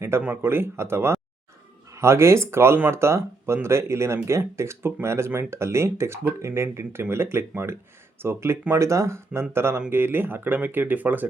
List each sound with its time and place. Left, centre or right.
0.4 s speech: right